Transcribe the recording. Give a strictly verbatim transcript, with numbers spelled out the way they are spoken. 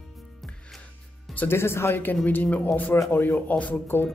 So this is how you can redeem your offer or your offer code.